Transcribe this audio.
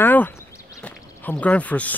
Now I'm going for a